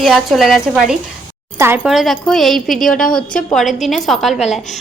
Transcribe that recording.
চলে গেছে বাড়ি। তারপরে দেখো এই ভিডিওটা হচ্ছে পরের দিনে সকালবেলায়।